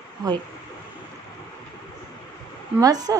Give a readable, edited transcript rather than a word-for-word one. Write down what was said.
હોય. મસ.